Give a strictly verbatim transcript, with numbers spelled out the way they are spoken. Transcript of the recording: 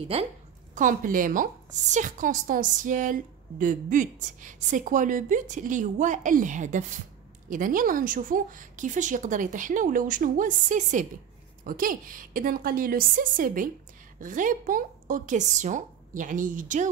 إذا complément circonstanciel de but. C'est quoi le but؟ اللي هو الهدف. إذا يلا نشوفوا كيفاش يقدر يطيحنا ولا شنو هو C C B. OK، إذا قال لي le C C B répond aux questions، يعني يجاوب.